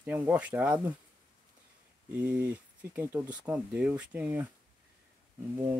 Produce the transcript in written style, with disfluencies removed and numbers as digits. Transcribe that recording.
Tenham gostado. E fiquem todos com Deus. Tenham um bom.